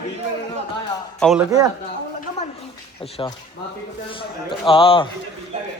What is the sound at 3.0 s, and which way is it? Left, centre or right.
A man's voice, centre.